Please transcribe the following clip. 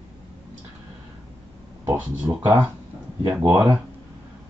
Posso deslocar e agora.